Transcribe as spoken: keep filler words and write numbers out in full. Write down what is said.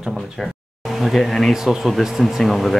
Jump on the chair. Look at any social distancing over there.